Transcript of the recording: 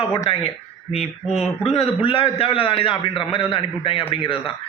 போட்டாங்க. நீ பிடுங்கிறது ஃபுல்லாகவே தேவையில்லாத அணி தான் அப்படின்ற மாதிரி வந்து அனுப்பி விட்டாங்க அப்படிங்கிறது தான்.